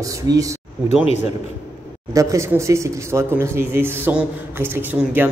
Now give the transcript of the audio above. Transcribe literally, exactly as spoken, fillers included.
Suisse ou dans les Alpes. D'après ce qu'on sait, c'est qu'il sera commercialisé sans restriction de gamme.